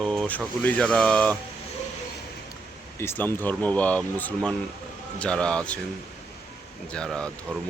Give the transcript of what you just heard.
তো সকলেই যারা ইসলাম ধর্ম বা মুসলমান যারা আছেন, যারা ধর্ম।